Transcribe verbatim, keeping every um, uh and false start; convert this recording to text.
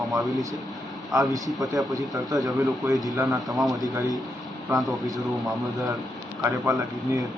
આવેલી છે. આ વીસી પત્યા પછી તરત જ અમે લોકોએ જિલ્લાના તમામ અધિકારી, પ્રાંત ઓફિસરો, મામલતદાર, કાર્યપાલક ઇજનેર.